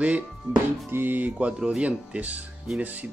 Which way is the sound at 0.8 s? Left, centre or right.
Right.